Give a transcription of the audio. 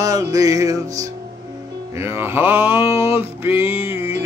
Lives and our hearts beat.